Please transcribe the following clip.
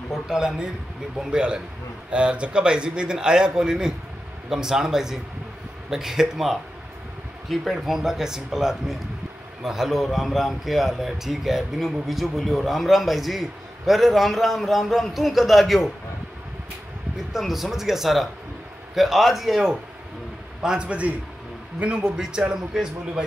कोटा वाला नहीं, भी बॉम्बे वाला नहीं। और जक्का भाई जी बी दिन आया कोनी नी, घमसाण भाई जी, बे खेत में कीपैड फोन रखे, सिंपल आदमी है। हेलो, राम राम, क्या हाल है? ठीक है। बिनू वो बीजो बोलियो, राम राम भाई जी। अरे राम राम, राम राम, तू कद आ गयो? इतना तो समझ गया सारा कि आज ही आयो 5 बजे। बिनू वो बीच वाला मुकेश बोलियो, भाई।